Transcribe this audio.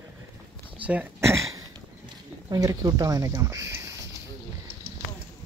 പക്ഷേ ഭയങ്കര ക്യൂട്ടാണ് അതിനെ കാണാൻ.